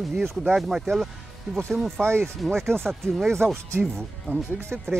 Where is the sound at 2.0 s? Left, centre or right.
Right.